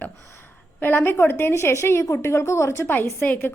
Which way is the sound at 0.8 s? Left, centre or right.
Left.